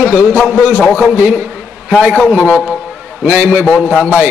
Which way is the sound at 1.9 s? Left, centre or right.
Right.